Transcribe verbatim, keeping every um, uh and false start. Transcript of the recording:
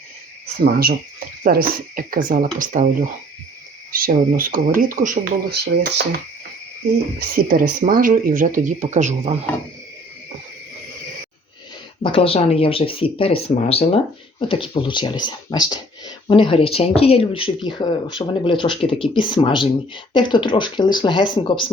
Смажу. Зараз, як казала, поставлю ще одну сковорідку, щоб було швидше. І всі пересмажу і вже тоді покажу вам. Баклажани я вже всі пересмажила. Отакі получилися. Бачите, вони гаряченькі. Я люблю, щоб їх, щоб вони були трошки такі підсмажені. Дехто трошки лише легесенько обсмажив.